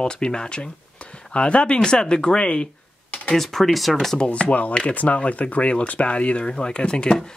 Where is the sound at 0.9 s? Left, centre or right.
Left.